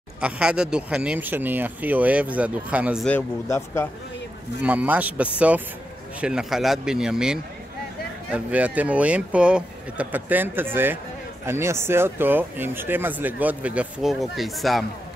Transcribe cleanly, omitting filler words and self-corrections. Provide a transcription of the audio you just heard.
אחד הדוכנים שאני הכי אוהב זה הדוכן הזה, והוא דווקא ממש בסוף של נחלת בנימין. ואתם רואים פה את הפטנט הזה, אני עושה אותו עם שתי מזלגות וגפרור או קיסם.